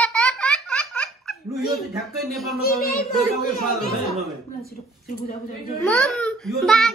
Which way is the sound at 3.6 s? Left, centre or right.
Left.